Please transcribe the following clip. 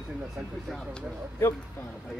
In the central station over there? Yep.